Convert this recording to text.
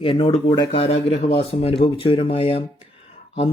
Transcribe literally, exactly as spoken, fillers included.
എന്നോടുകൂടെ കാരാഗൃഹവാസം അനുഭവിച്ചവരുമായ.